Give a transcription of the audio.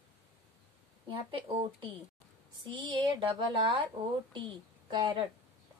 यहाँ पे OT, CARROT, carrot.